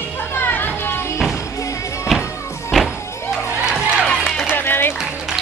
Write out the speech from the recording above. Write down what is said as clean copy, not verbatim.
Good job, Maddie.